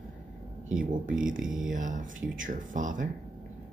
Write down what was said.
He will be the future father.